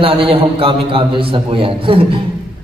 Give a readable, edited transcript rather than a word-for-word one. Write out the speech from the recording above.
Natin yung homecoming conference na po yan.